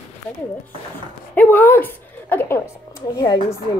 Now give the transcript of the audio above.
Can I do this? It works! Okay, anyways. Yeah, you can see.